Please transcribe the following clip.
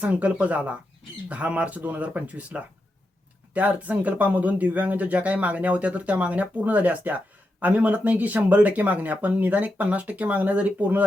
संकल्प झाला 10 मार्च 2025ला. त्या अर्थसंकल्पामधून दिव्यांगांच्या ज्या काही मागण्या होत्या, तर त्या मागण्या पूर्ण झाल्या असत्या. आम्ही म्हणत नाही की 100% मागण्या, पण निदान एक 50% मागण्या जरी पूर्ण.